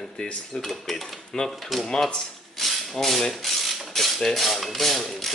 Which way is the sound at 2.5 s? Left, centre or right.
Centre.